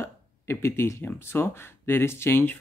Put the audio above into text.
epithelium. So there is change.